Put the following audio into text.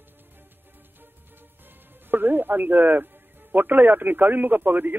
அந்த ஒற்றலை ஆற்றின் கழிமுக பகுதியில்.